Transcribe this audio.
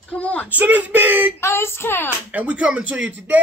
Come on. So this big. And it's Cam. And we coming to you today.